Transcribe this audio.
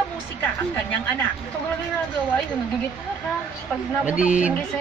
Musika ang kanyang anak. Ito lang ginagawa, yun, nagigitara. Pag Bading.